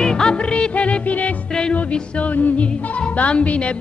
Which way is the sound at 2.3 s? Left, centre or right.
Left.